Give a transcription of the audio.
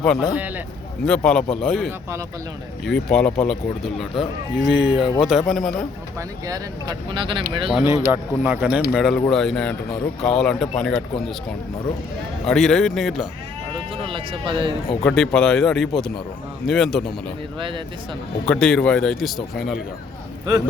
పనులా? ఇంకా పాలపల్ల ఇవి? పాలపల్లె ఉండే. ఇవి పాలపల్ల కోడిదుళ్ళట. ఇవి పోతాయా పని మళ్ళీ? పని గ్యారెంటీ, కట్టుకున్నాకనే మెడల్. పని కట్టుకున్నాకనే మెడలు కూడా అయినాయి అంటున్నారు. కావాలంటే పని కట్టుకొని చూసుకుంటున్నారు. అడిగిరే వీటిని ఇట్లా? అడుగుతున్నారు 1,15,000. 1.15 అడిగిపోతున్నారు. నువ్వెంత ఉన్నావు మళ్ళీ? నేను 25 అయితే ఇస్తాను. 1.25 అయితే ఇస్తావు ఫైనల్గా. రెండు.